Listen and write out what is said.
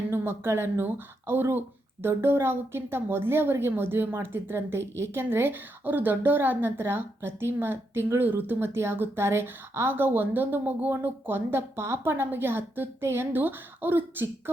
ಹೆಣ್ಣು ಮಕ್ಕಳನ್ನು ಅವರು ದೊಡ್ಡವರಾಗೋಕ್ಕಿಂತ ಮೊದಲೇ ಅವರಿಗೆ ಮದುವೆ ಮಾಡ್ತಿದ್ರಂತೆ. ಏಕೆಂದರೆ ಅವರು ದೊಡ್ಡವರಾದ ನಂತರ ಪ್ರತಿ ತಿಂಗಳು ಋತುಮತಿಯಾಗುತ್ತಾರೆ. ಆಗ ಒಂದೊಂದು ಮಗುವನ್ನು ಕೊಂದ ಪಾಪ ನಮಗೆ ಹತ್ತುತ್ತೆ ಎಂದು ಅವರು ಚಿಕ್ಕ.